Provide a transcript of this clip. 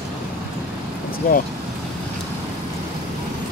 Let's go.